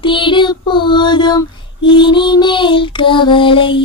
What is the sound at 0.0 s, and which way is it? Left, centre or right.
Child singing, centre.